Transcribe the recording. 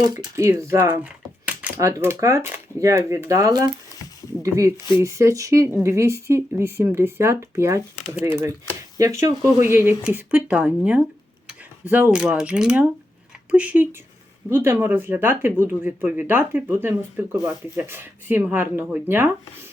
І за адвокат я віддала 2285 гривень. Якщо в кого є якісь питання, зауваження, пишіть. Будемо розглядати, буду відповідати, будемо спілкуватися. Всім гарного дня.